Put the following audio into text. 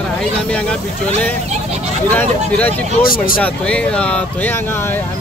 आयज आमी हांगा बिचोले पिराची कोण म्हणटा थंय हांगा.